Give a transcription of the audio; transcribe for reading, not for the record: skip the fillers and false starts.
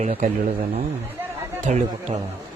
ಕಲ್ಲಿಳದನ ತಳ್ಳಿ ಬಿಟ್ಟಾರ.